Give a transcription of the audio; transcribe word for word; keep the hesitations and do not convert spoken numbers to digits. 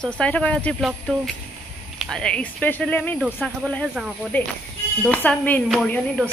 চ' চাই থকা আজি ব্লগটো। স্পেচিয়েলি আমি দোচা খাবলৈহে যাওঁ আকৌ দেই। দোচা মেইন, মৰিয়নি দোচা।